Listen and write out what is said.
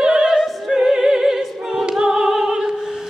Mysteries prolong.